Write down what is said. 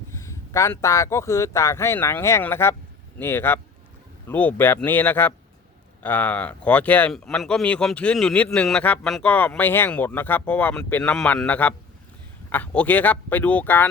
การตากก็คือตากให้หนังแห้งนะครับ นี่ครับ รูปแบบนี้นะครับ ขอแค่มันก็มีความชื้นอยู่นิดนึงนะครับ มันก็ไม่แห้งหมดนะครับ เพราะว่ามันเป็นน้ำมันนะครับ อ่ะโอเคครับ ไปดูการ